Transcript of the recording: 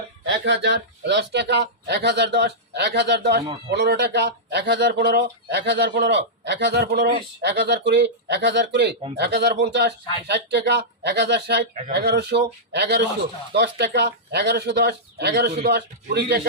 1010 টাকা, 1010, 1010, 15 টাকা, 1015, 1015, 1015, 1020, 1020, 1050, 60 টাকা, 1060, 1100, 1110 টাকা, 1110, 1110, 20 টাকা।